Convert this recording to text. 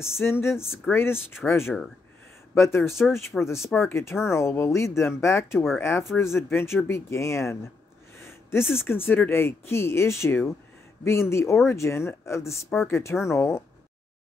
Ascendant's greatest treasure. But their search for the Spark Eternal will lead them back to where Aphra's adventure began. This is considered a key issue, being the origin of the Spark Eternal.